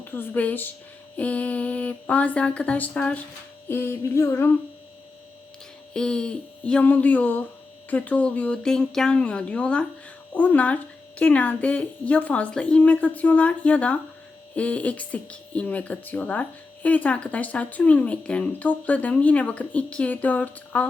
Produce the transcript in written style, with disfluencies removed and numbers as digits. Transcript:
35. Bazı arkadaşlar biliyorum yamuluyor, kötü oluyor, denk gelmiyor diyorlar. Onlar genelde ya fazla ilmek atıyorlar ya da eksik ilmek atıyorlar. Evet arkadaşlar, tüm ilmeklerimi topladım. Yine bakın 2, 4, 6.